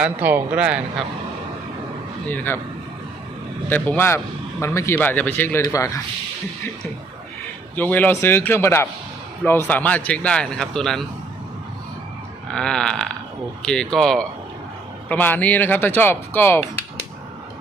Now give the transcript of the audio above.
านทองก็ได้นะครับ นี่นะครับ แต่ผมว่ามันไม่กี่บาทจะไปเช็คเลยดีกว่าครับ ยกเว้นเราซื้อเครื่องประดับเราสามารถเช็คได้นะครับตัวนั้น โอเคก็ประมาณนี้นะครับ ถ้าชอบก็